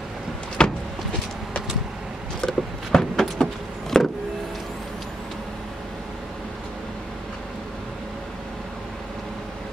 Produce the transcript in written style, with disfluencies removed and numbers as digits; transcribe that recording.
(no speech)